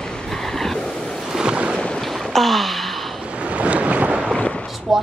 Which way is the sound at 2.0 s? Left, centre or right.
Centre.